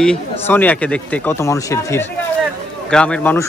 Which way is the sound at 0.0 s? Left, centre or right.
Centre.